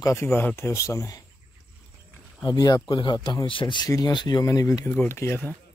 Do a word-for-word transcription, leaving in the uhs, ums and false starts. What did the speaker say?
काफ़ी बाहर थे उस समय। अभी आपको दिखाता हूँ इस सीढ़ियों से जो मैंने वीडियो रिकॉर्ड किया था।